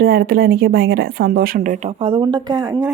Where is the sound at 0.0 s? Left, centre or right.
Right.